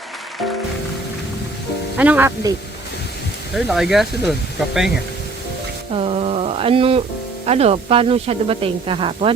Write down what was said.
Anong update? Ay, nakahiga siya doon. Papahinga. Paano siya dumating kahapon?